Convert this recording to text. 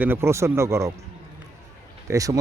দিনে প্রচণ্ড গরম। এই সময়।